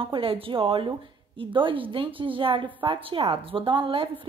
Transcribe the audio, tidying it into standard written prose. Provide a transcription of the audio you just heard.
Uma colher de óleo e 2 dentes de alho fatiados. Vou dar uma leve